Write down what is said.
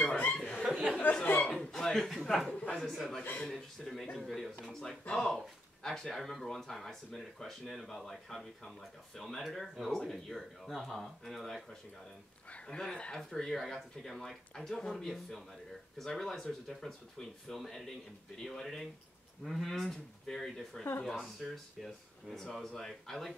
So, like, as I said, like, I've been interested in making videos, and it's like, oh, actually, I remember one time I submitted a question in about, like, how to become, like, a film editor, and that was, like, a year ago. Uh-huh. I know that question got in. And then after a year, I got to thinking, I'm like, I don't want to be a film editor, because I realized there's a difference between film editing and video editing. Mm-hmm. It's two very different monsters. Yes. And so I was like, I like